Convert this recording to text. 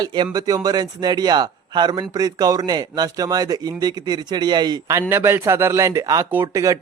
89 runs നേടിയ ഹർമൻപ്രീത് കൗറിനെ നഷ്ടമായത് ഇന്ത്യക്ക് തിരിച്ചടിയായി. അന്നബെൽ സതർലാൻഡ് ആ കൂട്ടുകെട്ട്.